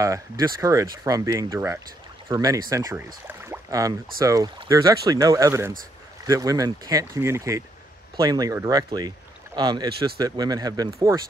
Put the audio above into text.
Discouraged from being direct for many centuries. So there's actually no evidence that women can't communicate plainly or directly. It's just that women have been forced